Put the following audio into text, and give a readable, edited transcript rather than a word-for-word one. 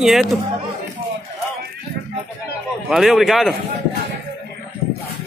500. Valeu, obrigado.